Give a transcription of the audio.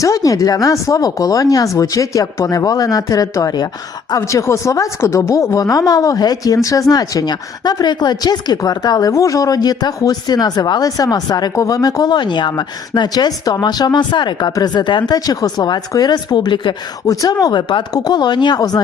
Сьогодні для нас слово «колонія» звучить як поневолена територія, а в чехословацьку добу воно мало геть інше значення. Наприклад, чеські квартали в Ужгороді та Хусті називалися Масариковими колоніями на честь Томаша Масарика, президента Чехословацької республіки. У цьому випадку колонія означала